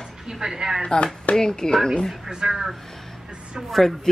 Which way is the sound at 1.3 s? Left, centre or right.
Left.